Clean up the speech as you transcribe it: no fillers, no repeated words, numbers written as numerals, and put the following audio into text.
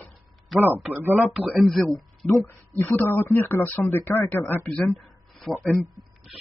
Voilà pour N0. Donc, il faudra retenir que la somme des k égale 1 plus n fois n.